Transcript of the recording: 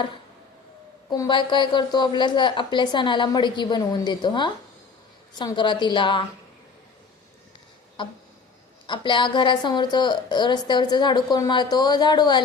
कुंभार काय करतो? आपल्या सणाला मडकी बनवून देतो. हां, संक्रांतीला आपल्या घरासमोरचं रस्त्यावरचं झाडू कोण मारतो? झाडूवाला.